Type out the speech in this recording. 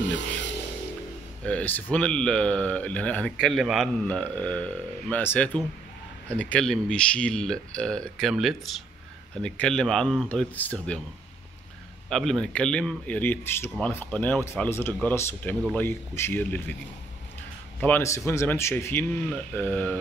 النبل. السيفون اللي هنتكلم عن مقاساته، هنتكلم بيشيل كام لتر، هنتكلم عن طريقة استخدامه. قبل ما نتكلم يا ريت تشتركوا معانا في القناة وتفعلوا زر الجرس وتعملوا like و share للفيديو. طبعا السيفون زي ما أنتم شايفين.